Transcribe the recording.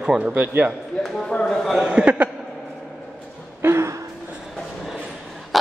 Corner, but yeah. Yeah, we're far enough out of the way.